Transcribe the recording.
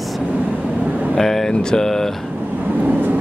And.